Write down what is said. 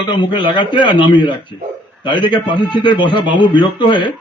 মুখে লাগাচ্ছে আর নামিয়ে রাখছে। তাই দেখে পাশের সিটে বসা বাবু বিরক্ত হয়ে।